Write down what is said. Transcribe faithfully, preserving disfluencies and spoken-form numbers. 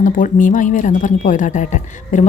വന്നപ്പോൾ മീൻ വാങ്ങി വരാമെന്ന് പറഞ്ഞ് പോയതാട്ടെ ഏട്ടൻ. വരുമ്പോൾ.